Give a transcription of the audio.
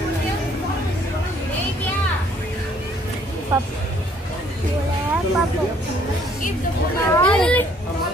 Boleh apa?